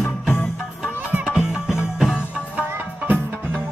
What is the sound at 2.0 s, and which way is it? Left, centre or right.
Music, centre.